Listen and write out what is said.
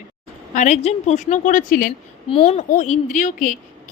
আরেকজন প্রশ্ন করেছিলেন, মন ও ইন্দ্রিয়কে।